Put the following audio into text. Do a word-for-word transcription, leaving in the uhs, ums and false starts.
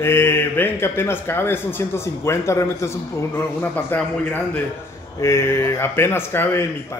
Eh, ven que apenas cabe, es un ciento cincuenta, realmente es un, un, una pantalla muy grande. Eh, apenas cabe en mi pared.